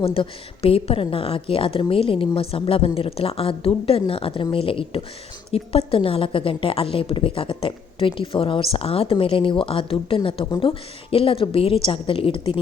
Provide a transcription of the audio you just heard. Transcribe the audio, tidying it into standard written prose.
ಒಂದು ಪೇಪರನ್ನು ಹಾಕಿ ಅದರ ಮೇಲೆ ನಿಮ್ಮ ಸಂಬಳ ಬಂದಿರುತ್ತಲ್ಲ, ಆ ದುಡ್ಡನ್ನು ಅದರ ಮೇಲೆ ಇಟ್ಟು 24 ಗಂಟೆ ಅಲ್ಲೇ ಬಿಡಬೇಕಾಗತ್ತೆ. 24 ಅವರ್ಸ್ ಆದಮೇಲೆ ನೀವು ಆ ದುಡ್ಡನ್ನು ತೊಗೊಂಡು ಎಲ್ಲಾದರೂ ಬೇರೆ ಜಾಗದಲ್ಲಿ ಇಡ್ತೀನಿ.